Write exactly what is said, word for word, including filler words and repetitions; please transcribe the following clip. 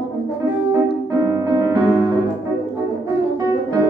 (no speech)